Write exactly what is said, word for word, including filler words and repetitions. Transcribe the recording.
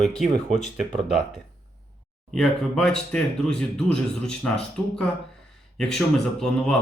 Які ви хочете продати. Як ви бачите, друзі, дуже зручна штука. Якщо ми запланували